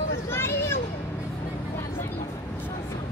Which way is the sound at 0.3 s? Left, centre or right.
Left.